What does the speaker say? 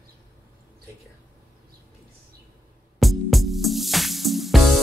Take care. Peace.